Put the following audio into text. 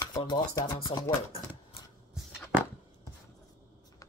Or lost out on some work.